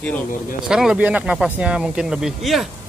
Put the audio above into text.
Kilo. Luar biasa. Sekarang lebih enak nafasnya, mungkin lebih. Iya.